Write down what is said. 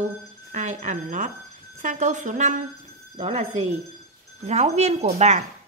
I am not. Sang câu số 5, đó là gì? Giáo viên của bạn.